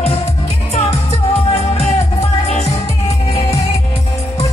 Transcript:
คิดทบทวนเรื่องฝันฉันดี